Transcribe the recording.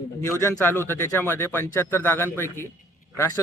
नियोजन चालू होतं, त्याच्यामध्ये 75 जागांपैकी राष्ट्र.